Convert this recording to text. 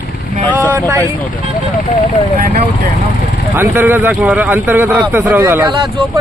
नाही, जखमा काहीच नव्हत्या. अंतर्गत जखमावर अंतर्गत रक्तस्राव झाला. त्याला जो पण.